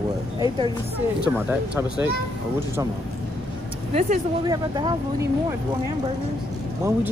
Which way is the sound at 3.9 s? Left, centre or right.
Right.